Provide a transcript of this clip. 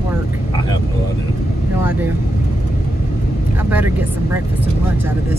Work? I have no idea. No idea. I better get some breakfast and lunch out of this.